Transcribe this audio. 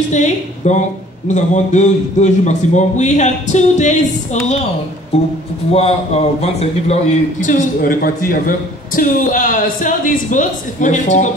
Tuesday. Donc, nous avons 2 jours maximum We have 2 days alone pour pouvoir vendre ces livres-là et qu'ils puissent répartir avec to sell these books for him to go.